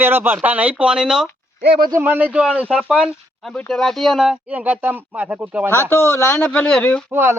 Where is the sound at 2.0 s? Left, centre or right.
Right.